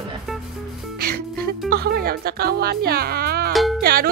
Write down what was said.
พยายามจะเข้าบ้านยา อย่าดู